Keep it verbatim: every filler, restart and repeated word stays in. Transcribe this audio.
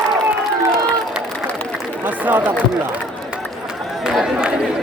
Hasnat Abdullah.